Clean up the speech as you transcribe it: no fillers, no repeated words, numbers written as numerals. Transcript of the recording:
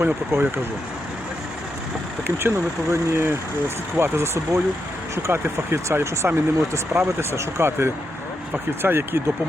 Поняв, про кого я кажу. Таким чином, ви повинні слідкувати за собою, шукати фахівця. Якщо самі не можете справитися, шукати фахівця, який допоможе.